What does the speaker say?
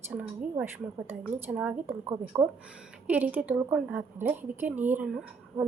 ಚೆನ್ನಾಗಿ ವಾಶ್ ಮಾಡ್ಕೊತಾ ಇದ್ದೀನಿ. ಚೆನ್ನಾಗಿ ತೊಳ್ಕೊಬೇಕು. ಈ ರೀತಿ ತೊಳ್ಕೊಂಡಾದಮೇಲೆ ಇದಕ್ಕೆ ನೀರನ್ನು.